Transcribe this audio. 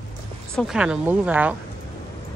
Some kind of move out.